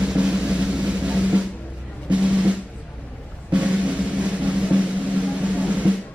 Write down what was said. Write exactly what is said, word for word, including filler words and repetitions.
(no speech)